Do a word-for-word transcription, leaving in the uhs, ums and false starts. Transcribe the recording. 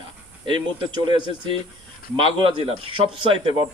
এই মুহূর্তে চলে এসেছি মাগুরা জেলার সবচাইতে।